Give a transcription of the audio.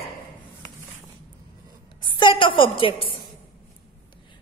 Set of objects.